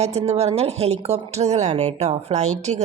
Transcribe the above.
എന്ന് പറഞ്ഞാൽ ഹെലികോപ്റ്ററുകളാണ് കേട്ടോ. ഫ്ലൈറ്റ്.